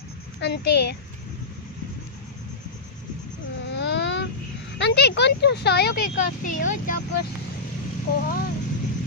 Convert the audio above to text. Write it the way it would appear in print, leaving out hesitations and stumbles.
Ante. Ante, konto sayo kay kasi, oh, tapos, kuan.